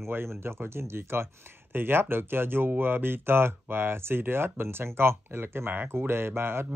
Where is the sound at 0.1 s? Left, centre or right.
Right.